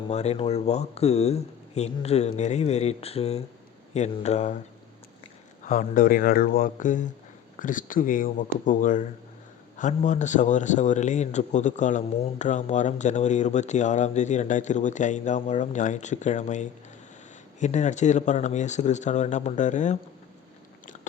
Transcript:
மறைநூல் வாக்கு இன்று நிறைவேறிற்று என்றார். ஆண்டவரின் அருள்வாக்கு. கிறிஸ்துவே உமக்கு புகழ். அன்பார்ந்த சகோதர சகோதரிகளே, இன்று பொதுக்காலம் மூன்றாம் வாரம் ஜனவரி 26ஆம் தேதி 2025ஆம் வருடம் ஞாயிற்றுக்கிழமை. இன்றைய நற்செய்தியில் பாருங்க, நம்ம இயேசு கிறிஸ்தானவர் என்ன பண்ணுறாரு?